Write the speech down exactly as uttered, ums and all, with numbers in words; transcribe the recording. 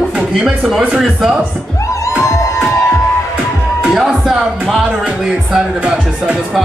Can you make some noise for yourselves? Y'all sound moderately excited about yourself. That's probably